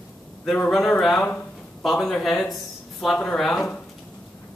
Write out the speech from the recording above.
They were running around, bobbing their heads, flapping around.